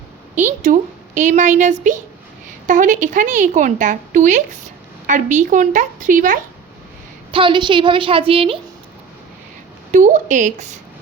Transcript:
Into a minus b. তাহলে এখানে এ কোনটা? 2x। আর বি কোনটা? 3y। তাহলে সেইভাবে সাজিয়ে নিই। 2x।